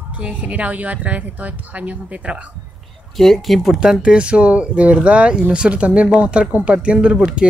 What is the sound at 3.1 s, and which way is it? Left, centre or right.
Speech, centre.